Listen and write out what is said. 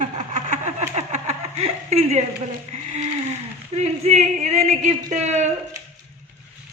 నేను చెప్పలే. ప్రిన్సీ, ఇదే నీ గిఫ్ట్.